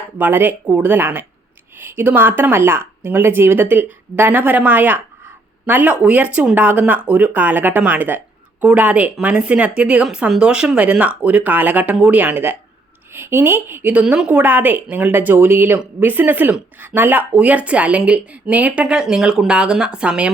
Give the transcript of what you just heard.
വളരെ കൂടുതലാണ്. ഇതുമാത്രമല്ല, നിങ്ങളുടെ ജീവിതത്തിൽ ധനപരമായ നല്ല ഉയർച്ച ഉണ്ടാകുന്ന ഒരു കാലഘട്ടമാണിത്. കൂടാതെ മനസ്സിന് അത്യധികം സന്തോഷം വരുന്ന ഒരു കാലഘട്ടം കൂടിയാണിത്. ഇനി ഇതൊന്നും കൂടാതെ നിങ്ങളുടെ ജോലിയിലും ബിസിനസ്സിലും നല്ല ഉയർച്ച അല്ലെങ്കിൽ നേട്ടങ്ങൾ നിങ്ങൾക്കുണ്ടാകുന്ന സമയം.